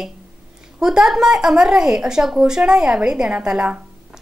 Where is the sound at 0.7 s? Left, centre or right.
Centre.